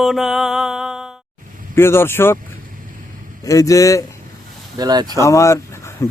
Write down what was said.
না। প্রিয় দর্শক, এই যে আমার।